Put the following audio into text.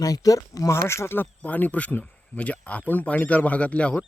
नाहीतर महाराष्ट्रातला पाणी प्रश्न म्हणजे आपण पाणीदार भागातले आहोत.